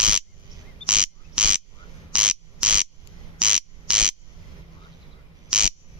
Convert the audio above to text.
(no speech)